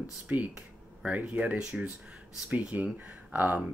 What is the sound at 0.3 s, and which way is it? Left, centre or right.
Speech, right.